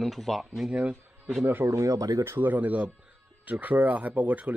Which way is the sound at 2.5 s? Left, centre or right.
Right.